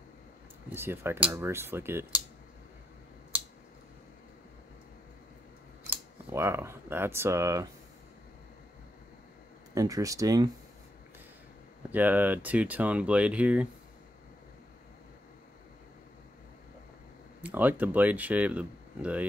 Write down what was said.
Let me see if I can reverse flick it. Wow, that's interesting. We got a two-tone blade here. I like the blade shape, the